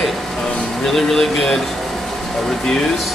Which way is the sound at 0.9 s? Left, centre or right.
Centre.